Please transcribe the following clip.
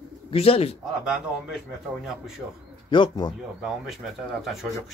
Güzel. Valla bende 15 metre oynayan kuş yok. Yok mu? Yok, ben 15 metre zaten çocuk.